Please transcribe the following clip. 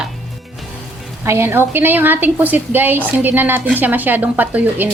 Ayan, okay na yung ating pusit guys. Hindi na natin siya masyadong patuyuin.